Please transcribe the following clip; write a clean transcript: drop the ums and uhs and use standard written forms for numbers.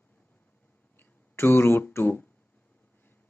2 root 2.